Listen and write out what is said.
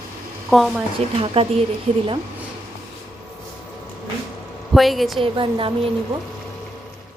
কম আছে, ঢাকা দিয়ে রেখে দিলাম। হয়ে গেছে, এবার নামিয়ে নিব।